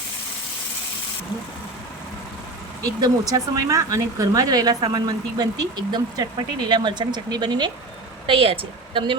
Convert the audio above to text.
એકદમ ઓછા સમયમાં અને ઘરમાં જ રહેલા સામાનમાંથી બનતી એકદમ ચટપટી લીલા મરચાંની ચટણી બનીને તૈયાર છે. તમને.